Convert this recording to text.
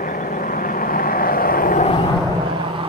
(no speech)